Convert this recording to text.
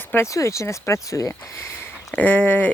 Спрацює чи не спрацює.